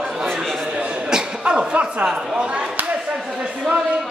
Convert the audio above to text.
Allora, forza! Chi è senza testimoni?